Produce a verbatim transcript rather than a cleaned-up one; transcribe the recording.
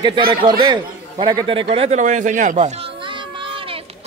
Que te recordé, para que te recordé te lo voy a enseñar, va.